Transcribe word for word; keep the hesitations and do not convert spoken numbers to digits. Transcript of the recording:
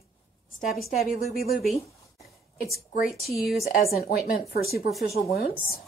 Stabby, stabby, looby, looby. It's great to use as an ointment for superficial wounds.